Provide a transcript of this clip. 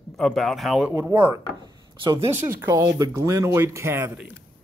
about how it would work. So this is called the glenoid cavity.